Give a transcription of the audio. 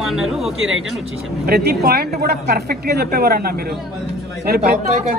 అన్నారు, okay right అని వచ్చేసాను. ప్రతి పాయింట్ కూడా పర్ఫెక్ట్ గా చెప్పేవారు అన్న మీరు. టాప్ 5.